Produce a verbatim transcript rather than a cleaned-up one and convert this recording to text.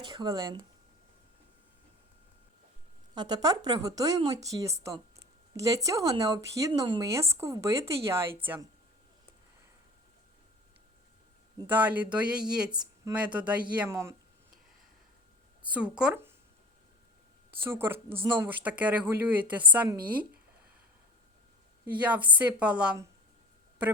Хвилин. А тепер приготуємо тісто. Для цього необхідно в миску вбити яйця. Далі до яєць ми додаємо цукор. Цукор, знову ж таки, регулюєте самі. Я всипала.